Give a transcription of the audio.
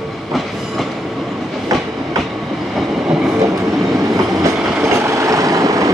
(no speech)